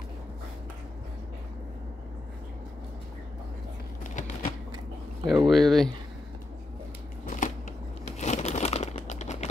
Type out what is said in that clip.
يا ويلي.